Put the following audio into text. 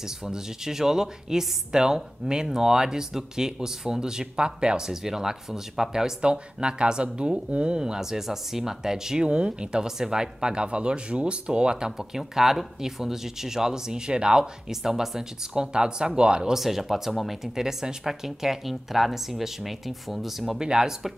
Esses fundos de tijolo estão menores do que os fundos de papel. Vocês viram lá que fundos de papel estão na casa do 1, às vezes acima até de 1. Então você vai pagar o valor justo ou até um pouquinho caro, e fundos de tijolos em geral estão bastante descontados agora. Ou seja, pode ser um momento interessante para quem quer entrar nesse investimento em fundos imobiliários, porque